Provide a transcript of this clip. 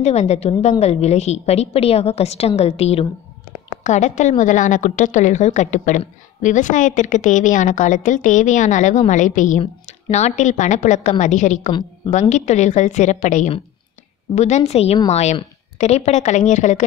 வந்த துன்பங்கள் விலகி படிப்படியாக கஷ்டங்கள் தீரும். கடத்தல் முதலான குற்றத் தொழில்கள் கட்டுப்படும். விவசாயத்திற்கு தேவையான காலத்தில் தேவையான அளவு மழை பெய்யும். நாட்டில் பணப்புழக்கம் அதிகரிக்கும். வங்கித் தொழில்கள் சிறப்படையும். புதன் செய்யும் மாயம். திரைப்பட கலைஞர்களுக்கு.